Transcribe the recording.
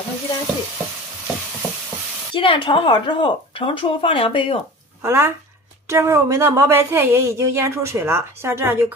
成鸡蛋碎。鸡蛋炒好之后，盛出放凉备用。好啦，这会儿我们的毛白菜也已经腌出水了，像这样就。